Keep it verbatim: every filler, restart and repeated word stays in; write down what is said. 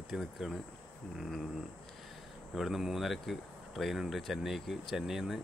എത്തി നിൽക്കുകയാണ്. ഇവിടുന്ന് മൂന്നരക്ക് ട്രെയിനുണ്ട് ചെന്നൈക്ക്. ചെന്നൈയിൽ നിന്ന്.